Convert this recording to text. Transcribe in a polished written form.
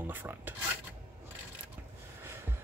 On the front.